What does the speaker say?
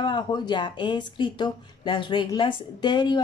Abajo ya he escrito las reglas de derivación.